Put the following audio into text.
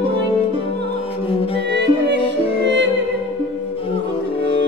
Mein Tag, den ich.